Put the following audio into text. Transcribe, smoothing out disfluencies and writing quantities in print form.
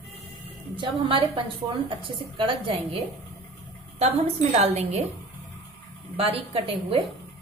जब हमारे पंचफोरन अच्छे से कड़क जाएंगे तब हम इसमें डाल देंगे बारीक कटे हुए